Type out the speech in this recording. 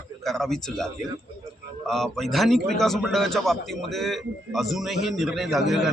करावीच लागेल. वैधानिक विकास मंडळाच्या बाबतीमध्ये अजूनही निर्णय झालेला.